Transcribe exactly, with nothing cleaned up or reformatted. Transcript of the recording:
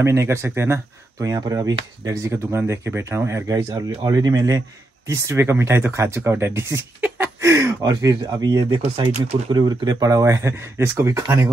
नहीं कर सकते हैं ना। तो यहाँ पर अभी डैडी जी का दुकान देख के बैठ रहा हूँ। और गाइस ऑलरेडी मैंने तीस रुपये का मिठाई तो खा चुका हूँ डैडी जी। और फिर अभी ये देखो साइड में कुरकुरे वुरकुरे पड़ा हुआ है, इसको भी खाने को।